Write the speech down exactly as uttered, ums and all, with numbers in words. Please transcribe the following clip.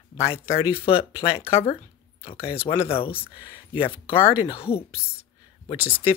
by thirty foot plant cover. Okay, it's one of those. You have garden hoops, which is